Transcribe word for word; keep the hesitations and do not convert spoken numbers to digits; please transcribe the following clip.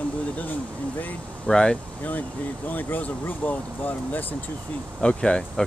Bamboo that doesn't invade. Right. It only, it only grows a root ball at the bottom, less than two feet. Okay. Okay.